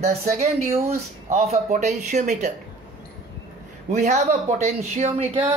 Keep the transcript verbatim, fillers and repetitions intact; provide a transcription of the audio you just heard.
The second use of a potentiometer. We have a potentiometer.